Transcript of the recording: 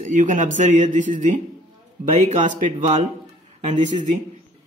You can observe here, this is the bicuspid valve and this is the